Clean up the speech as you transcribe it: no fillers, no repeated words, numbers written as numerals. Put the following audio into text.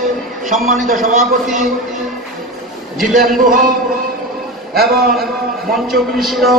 সম্মানিত সভাপতি জিতেন গুহ এবং মঞ্চ উপবিষ্ট।